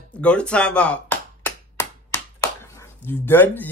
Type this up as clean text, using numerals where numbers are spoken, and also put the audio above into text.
Go to timeout. You done?